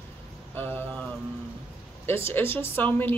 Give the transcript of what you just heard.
It's just so many.